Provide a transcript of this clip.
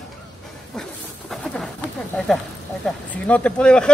Ahí está, ahí está. Si no te puede bajar.